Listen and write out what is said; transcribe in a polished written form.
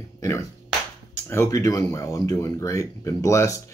Anyway, I hope you're doing well. I'm doing great. Been blessed.